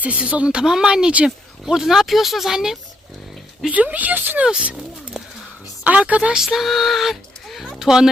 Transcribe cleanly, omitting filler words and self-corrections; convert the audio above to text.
Sessiz olun, tamam mı anneciğim? Orada ne yapıyorsunuz annem? Üzüm mü yiyorsunuz? Arkadaşlar. Tuana.